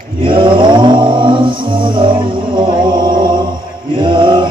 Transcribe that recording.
Ya Rasulullah, ya.